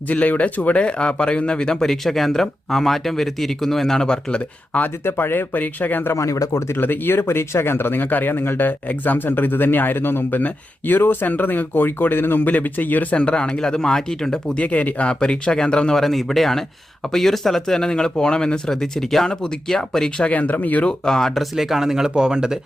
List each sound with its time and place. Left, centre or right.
0.1 s a man's voice: left
5.0 s speech: left
5.5 s speech: left
6.1 s speech: left
6.7 s speech: left; by 14.6 s centre
14.6 s speech: left
16.0 s a man's voice: centre
20.3 s speech: left
21.0 s a man's voice: centre
21.5 s speech: centre